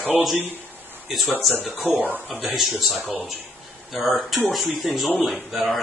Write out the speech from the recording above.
Psychology is what's at the core of the history of psychology. There are two or three things only that are